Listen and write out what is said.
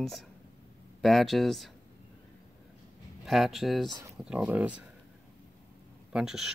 Badges, patches, look at all those. Bunch of